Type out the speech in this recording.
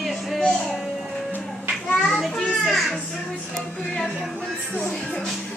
Надіюся, що з другою дитинкою я компенсую.